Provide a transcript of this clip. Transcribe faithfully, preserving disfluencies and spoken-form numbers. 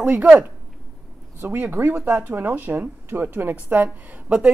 Good. So we agree with that to a notion, to, a, to an extent, but they